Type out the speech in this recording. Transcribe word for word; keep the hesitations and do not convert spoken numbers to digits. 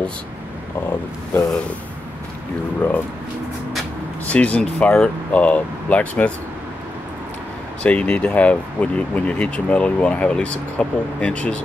Uh, the your uh, seasoned fire uh, blacksmith say you need to have, when you when you heat your metal, you want to have at least a couple inches.